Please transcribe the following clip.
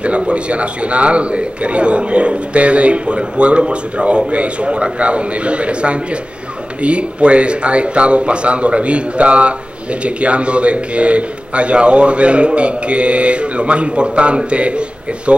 De la Policía Nacional, querido por ustedes y por el pueblo, por su trabajo que hizo por acá, don Neyvi Pérez Sánchez, y pues ha estado pasando revista, chequeando de que haya orden y que lo más importante,